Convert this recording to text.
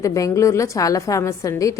బెంగళూరులో చాలా ఫేమస్ అండి.